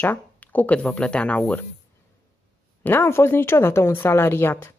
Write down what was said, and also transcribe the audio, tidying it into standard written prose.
Cu cât vă plătea Naur? N-am fost niciodată un salariat.